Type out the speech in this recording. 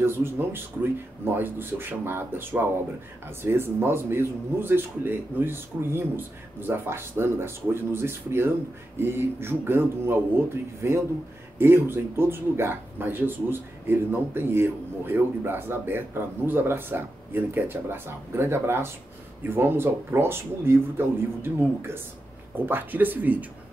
Jesus não exclui nós do seu chamado, da sua obra. Às vezes nós mesmos nos excluímos, nos afastando das coisas, nos esfriando e julgando um ao outro e vendo erros em todos os lugares. Mas Jesus, ele não tem erro, morreu de braços abertos para nos abraçar. E ele quer te abraçar. Um grande abraço e vamos ao próximo livro, que é o livro de Lucas. Compartilhe esse vídeo.